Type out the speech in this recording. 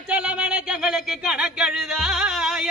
செல்லமனுக்கு கணக்கெழுதாய.